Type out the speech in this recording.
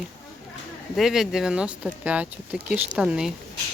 9,95. Отакі штани.